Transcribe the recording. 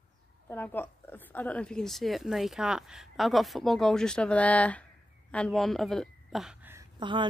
Then I've got, I don't know if you can see it, no you can't. I've got a football goal just over there and one over behind.